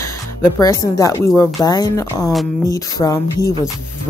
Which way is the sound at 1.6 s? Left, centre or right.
Centre.